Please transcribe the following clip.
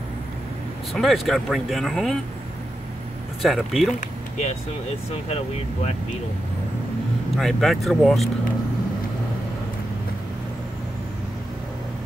Somebody's got to bring dinner home. What's that, a beetle? Yeah, it's some kind of weird black beetle. All right, back to the wasp.